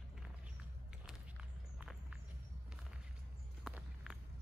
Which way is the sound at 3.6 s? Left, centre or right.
Centre.